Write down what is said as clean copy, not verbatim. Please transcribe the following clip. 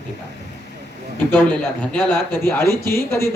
पिकवलेल्या धान्याला कधी आळीची कधी.